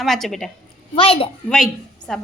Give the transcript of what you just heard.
વાંચો બેટા. વૈદ. વૈદ.